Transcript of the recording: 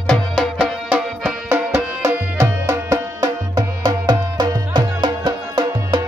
(no speech)